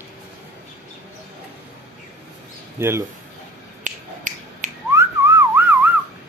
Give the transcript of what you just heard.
Yellow.